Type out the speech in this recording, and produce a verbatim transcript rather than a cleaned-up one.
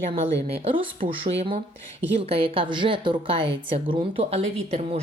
Малини розпушуємо. Гілка, яка вже торкається ґрунту, але вітер може